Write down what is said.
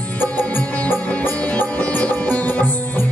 (no speech)